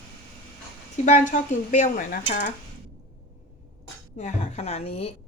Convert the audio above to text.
ที่บ้านชอบกินเปรี้ยวหน่อยนะคะ เนี่ยค่ะขนาดนี้